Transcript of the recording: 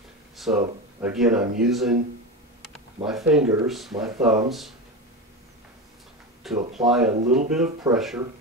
So again, I'm using my fingers, my thumbs, to apply a little bit of pressure.